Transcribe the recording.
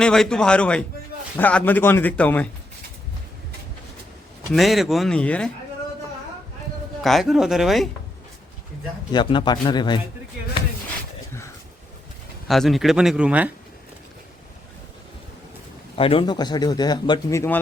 नहीं भाई, तू बाहर हो भाई. भाई, आतमध्ये कोण है देखता हूँ मैं. नहीं रे, कोण नहीं है रे. काय करू होता रे भाई? ये अपना पार्टनर आहे भाई. अजून इकडे पण एक रूम आहे. I don't know कशासाठी होते, बट मी तुम्हाला.